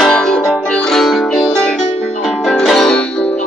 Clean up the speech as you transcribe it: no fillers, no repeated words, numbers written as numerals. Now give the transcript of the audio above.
(no speech)